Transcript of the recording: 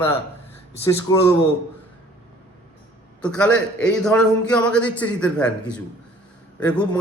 না, শেষ করে দেবো। তো কালে এই ধরনের হুমকি আমাকে দিচ্ছে জিতের ফ্যান কিছু। খুব।